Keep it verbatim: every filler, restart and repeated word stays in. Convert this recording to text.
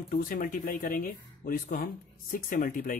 To से multiply करेंगे और इसको हम सिक्स से मल्टीप्लाई।